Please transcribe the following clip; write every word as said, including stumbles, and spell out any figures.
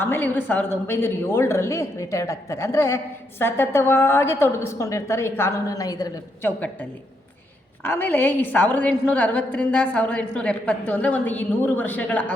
ಆಮೇಲೆ ಇವರು ಸಾವಿರದ ಒಂಬೈನೂರ ಏಳರಲ್ಲಿ ರಿಟೈರ್ಡ್ ಆಗ್ತಾರೆ. ಅಂದರೆ ಸತತವಾಗಿ ತೊಡಗಿಸ್ಕೊಂಡಿರ್ತಾರೆ ಈ ಕಾನೂನಿನ ಇದರಲ್ಲಿ ಚೌಕಟ್ಟಲ್ಲಿ. ಆಮೇಲೆ ಈ ಸಾವಿರದ ಎಂಟುನೂರ ಅರವತ್ತರಿಂದ ಸಾವಿರದ ಎಂಟುನೂರ ಎಪ್ಪತ್ತು ಅಂದರೆ ಒಂದು ಈ ನೂರು ವರ್ಷಗಳ.